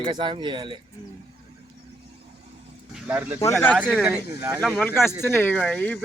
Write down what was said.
సాయం చేయాలి. మొలక వచ్చింది, ఇట్లా మొలక వస్తున్నాయి. ఇగో ఈ.